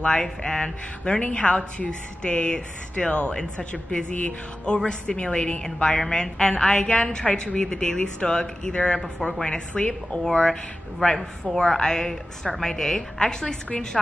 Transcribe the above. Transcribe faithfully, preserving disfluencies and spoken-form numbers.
Life and learning how to stay still in such a busy, overstimulating environment. And I again try to read the Daily Stoic either before going to sleep or right before I start my day. I actually screenshot